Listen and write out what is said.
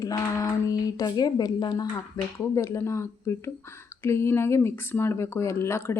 ಎಲ್ಲ ನೀಟಾಗಿ ಬೆಲ್ಲನ ಹಾಕಬೇಕು. ಬೆಲ್ಲನ ಹಾಕಿಬಿಟ್ಟು ಕ್ಲೀನಾಗಿ ಮಿಕ್ಸ್ ಮಾಡಬೇಕು ಎಲ್ಲ ಕಡೆ.